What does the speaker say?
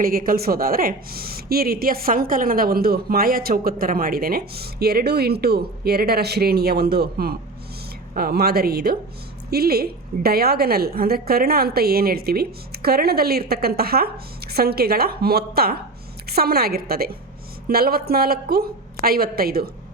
ಮಕ್ಕಳಿಗೆ ಕಲಿಸೋದಾದರೆ ಈ ರೀತಿಯ ಸಂಕಲನದ ಒಂದು ಮಾಯಾ ಚೌಕದ ಥರ ಮಾಡಿದ್ದೇನೆ. 2 ಇಂಟು 2ರ ಶ್ರೇಣಿಯ ಒಂದು ಮಾದರಿ ಇದು. ಇಲ್ಲಿ ಡಯಾಗನಲ್ ಅಂದರೆ ಕರ್ಣ ಅಂತ ಏನು ಹೇಳ್ತೀವಿ, ಕರ್ಣದಲ್ಲಿ ಇರ್ತಕ್ಕಂತಹ ಸಂಖ್ಯೆಗಳ ಮೊತ್ತ ಸಮನಾಗಿರ್ತದೆ. 44, 55.